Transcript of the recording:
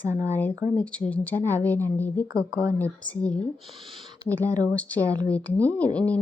అనేది కూడా మీకు చూపించాను. అవేనండి ఇవి కోకో నిబ్స్. ఇవి ఇలా రోస్ట్ చేయాలి వీటిని. నేను.